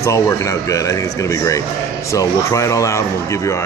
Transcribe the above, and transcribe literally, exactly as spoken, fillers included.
It's all working out good. I think it's gonna be great. So we'll try it all out and we'll give you our